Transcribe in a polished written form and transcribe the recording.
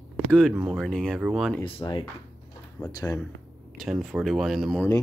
Good morning, everyone. It's like, what time? 10:41 in the morning.